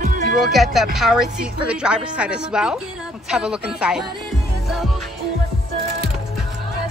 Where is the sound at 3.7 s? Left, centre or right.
Centre.